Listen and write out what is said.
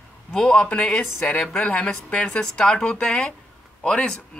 वो अपने इस सेरेब्रल हेमिस्फीयर से स्टार्ट होते हैं और इस